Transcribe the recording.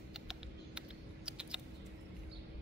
(no speech)